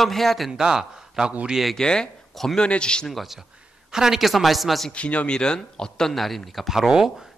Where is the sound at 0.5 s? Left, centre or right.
Centre.